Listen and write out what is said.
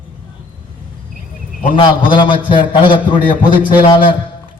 முன்னாள் முதலமைச்சர், கழகத்தினுடைய பொதுச் செயலாளர்.